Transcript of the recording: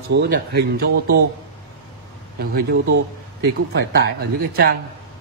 Số nhạc hình cho ô tô, nhạc hình cho ô tô thì cũng phải tải ở những cái trang.